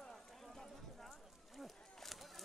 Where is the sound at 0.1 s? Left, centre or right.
Centre.